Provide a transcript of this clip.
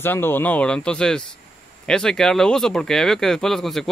Usando o no, ¿verdad? Entonces, eso hay que darle uso porque ya veo que después las consecuencias.